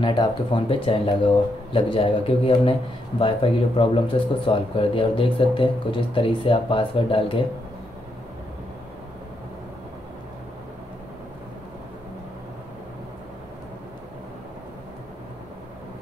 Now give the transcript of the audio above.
Net आपके phone पे चलने लग जाएगा, क्योंकि हमने वाईफाई की जो प्रॉब्लम है उसको सॉल्व कर दिया। और देख सकते हैं कुछ इस तरीके से आप पासवर्ड डाल के।